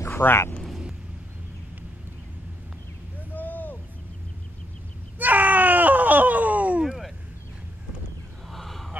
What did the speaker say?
Crap. No!